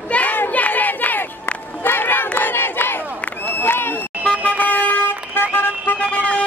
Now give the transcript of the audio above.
Dem gelecek, devran dönecek.